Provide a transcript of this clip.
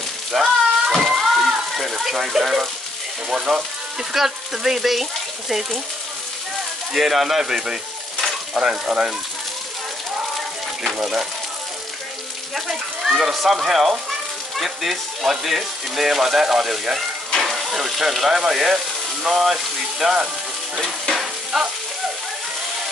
That, like that. So you just turn the change over and whatnot. You forgot the VB. It's anything. Yeah, no, no VB. I don't drink like that. We've got to somehow get this like this in there like that. Oh, there we go. There we turn it over, yeah. Nicely done. Let's see. Oh.